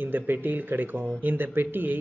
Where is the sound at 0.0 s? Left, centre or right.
Right.